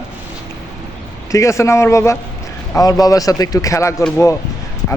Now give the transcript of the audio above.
ঠিক আছে না আমার বাবা? আমার বাবার সাথে একটু খেলা করব।